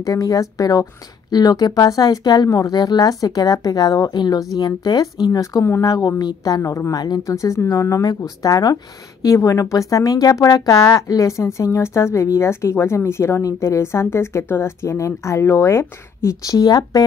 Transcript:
Amigas, pero lo que pasa es que al morderlas se queda pegado en los dientes y no es como una gomita normal. Entonces no me gustaron. Y bueno, pues también ya por acá les enseño estas bebidas que igual se me hicieron interesantes, que todas tienen aloe y chía.